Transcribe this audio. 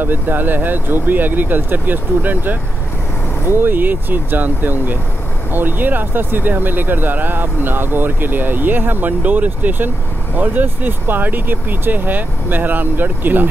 विद्यालय है। जो भी एग्रीकल्चर के स्टूडेंट्स हैं वो ये चीज़ जानते होंगे। और ये रास्ता सीधे हमें लेकर जा रहा है अब नागौर के लिए। ये है मंडोर स्टेशन और जस्ट इस पहाड़ी के पीछे है मेहरानगढ़ किला।